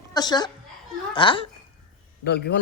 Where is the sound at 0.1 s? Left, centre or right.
Centre.